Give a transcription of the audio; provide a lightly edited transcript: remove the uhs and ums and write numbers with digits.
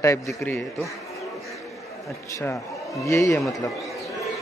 Type दिख रही है तो। अच्छा, यही है मतलब।